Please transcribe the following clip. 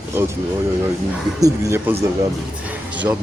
O tu, oj, oj, oj, nigdy, nigdy nie pozdrawiamy. Żadnych.